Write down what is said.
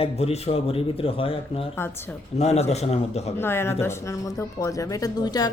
1 ভরি 1.25 ভরির ভিতরে হয় আপনার। আচ্ছা, 9 আনা 10 আনার মধ্যে হবে। 9 আনা 10 আনার মধ্যেও পাওয়া যাবে। এটা দুইটা।